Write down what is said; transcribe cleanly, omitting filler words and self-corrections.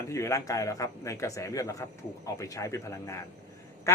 ที่อยู่ในร่างกายแล้วครับในกระแสเลือดแล้วครับถูกเอาไปใช้เป็นพลังงาน